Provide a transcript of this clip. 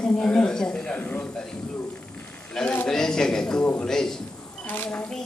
Que me han hecho. Agradecer al Rotary Club la deferencia que tuvo por ella. Agradezco.